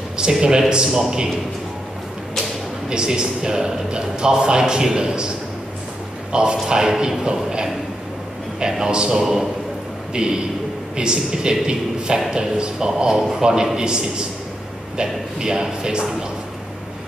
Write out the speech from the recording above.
Cigarette smoking. This is the top five killers of Thai people and also the precipitating factors for all chronic disease that we are facing off.